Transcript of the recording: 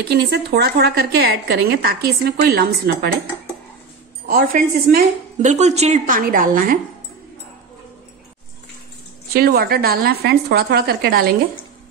लेकिन इसे थोड़ा थोड़ा करके ऐड करेंगे ताकि इसमें कोई लम्स ना पड़े। और फ्रेंड्स इसमें बिल्कुल चिल्ड पानी डालना है, चिल्ड वाटर डालना है फ्रेंड्स, थोड़ा थोड़ा करके डालेंगे।